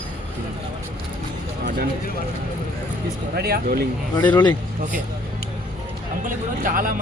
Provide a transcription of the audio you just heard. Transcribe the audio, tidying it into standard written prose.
Done. తీసుకో, రెడీయా? Rolling. Ready, rolling. Okay uncle, ఇప్పుడు చాలా.